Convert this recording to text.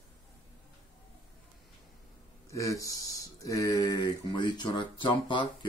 Es, como he dicho, una champa que